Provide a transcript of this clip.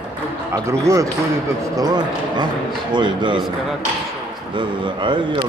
А другой отходит от стола. А? Ой, да. Да. А я